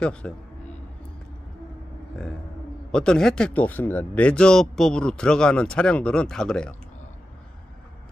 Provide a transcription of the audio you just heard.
없어요. 예. 어떤 혜택도 없습니다. 레저법으로 들어가는 차량들은 다 그래요.